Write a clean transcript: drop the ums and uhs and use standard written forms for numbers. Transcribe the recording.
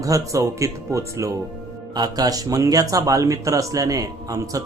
चौकीत पोचलो. आकाश मंग्याचा बालमित्र असल्याने आमचं.